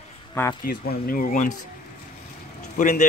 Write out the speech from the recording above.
Might have to use one of the newer ones to put in there.